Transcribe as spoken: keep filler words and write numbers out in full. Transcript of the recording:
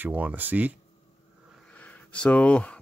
You want to see. So